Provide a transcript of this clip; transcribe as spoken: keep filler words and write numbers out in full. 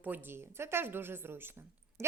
Подію. Це теж дуже зручно.